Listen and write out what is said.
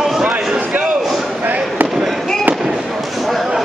All right, let's go.